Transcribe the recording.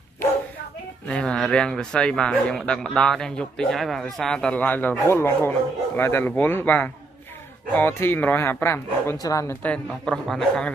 នេះបាទរាំងរស័យបាទយើងមកដឹកមកដល់រាំងយប់តិចហើយបាទដោយសារតែឡាយរវល់បងប្អូនឡាយតែរវល់បាទ RT 155អរគុណច្រើនមែនទែនបងប្រុសបាទនៅខាង។